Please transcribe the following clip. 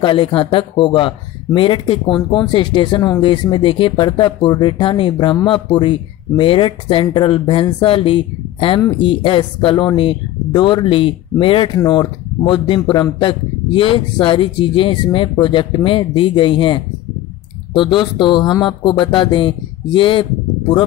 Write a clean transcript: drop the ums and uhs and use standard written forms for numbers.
काले खां तक होगा। मेरठ के कौन कौन से स्टेशन होंगे इसमें देखिए Pratappur, Rithani, Brahmapuri, Meerut central, Bhainsali, MES colony, Dorli, Meerut north, Mohaddinpuram तक ये सारी चीज़ें इसमें प्रोजेक्ट में दी गई हैं। तो दोस्तों हम आपको बता दें ये पूरा।